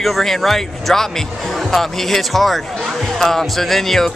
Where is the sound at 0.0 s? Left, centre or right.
Centre.